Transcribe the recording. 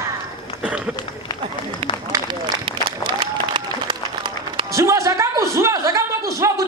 Zvimwe zvakakuzuva zvakangokuzuva.